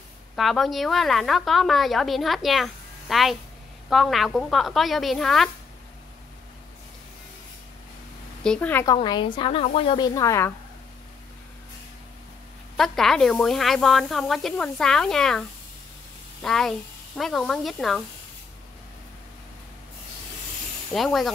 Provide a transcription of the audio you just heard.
Còn bao nhiêu á là nó có vỏ pin hết nha. Đây, con nào cũng có vỏ pin hết. Chỉ có hai con này sao nó không có vỏ pin thôi à. Tất cả đều 12V, không có 9V6 nha. Đây, mấy con bán vít nè. Để quay gần.